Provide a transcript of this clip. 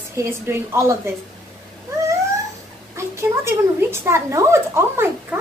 He is doing all of this. I cannot even reach that note. Oh my god.